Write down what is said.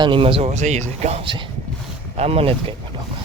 આનીમાં જોવા જઈએ છે કામ છે. આ મને જ કંઈ.